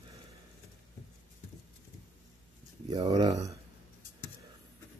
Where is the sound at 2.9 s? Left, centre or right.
Centre.